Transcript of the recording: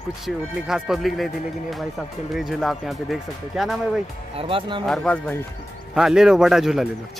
कुछ उतनी खास पब्लिक नहीं थी, लेकिन ये भाई साहब खेल रहे झूला, आप यहाँ पे देख सकते हो। क्या नाम है भाई? अरबाज नाम है। अरबाज भाई। हाँ ले लो, बड़ा झूला ले लो।